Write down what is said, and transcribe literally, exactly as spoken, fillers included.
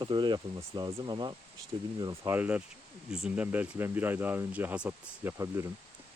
Öyle yapılması lazım ama işte bilmiyorum, fareler yüzünden belki ben bir ay daha önce hasat yapabilirim.